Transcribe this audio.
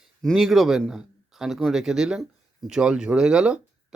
নিগড়বেন না, খানিকক্ষণ রেখে দিলেন, জল ঝরে গেল।